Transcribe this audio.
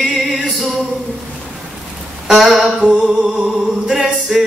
Apodrecer.